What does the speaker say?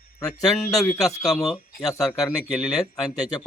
प्रचंड विकास कामं या सरकारने केलेली आहेत आणि त्याच्या.